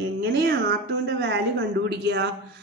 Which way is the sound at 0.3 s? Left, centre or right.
Right.